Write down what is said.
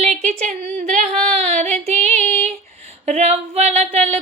చంద్రహారతి రవ్వల.